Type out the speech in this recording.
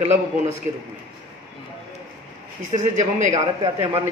Club bonus के रूप में। इस तरह से जब हम 11 पे आते हैं, हमारे।